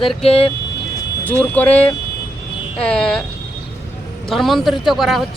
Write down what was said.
তাদেরকে জোর করে ধর্মান্তরিত করা হচ্ছে।